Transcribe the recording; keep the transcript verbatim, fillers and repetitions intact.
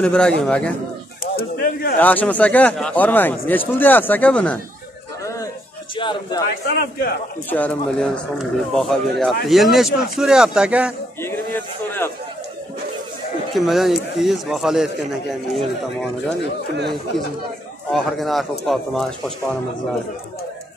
Ibragim aka. Yaxshimisiz aka? Hormang. Nechi pul deyapsiz aka buni? uch yarim deyapti. uch yarim million so'm deb baho beryapti. Yil nechi pul so'rayapti aka? yigirma yetti so'rayapti. ikki million ikki yuz baholayotgan ekan yil tomonidan. ikki million ikki yuz oxirgi narx bo'lib qolibdi mana shu qo'chqorimizni.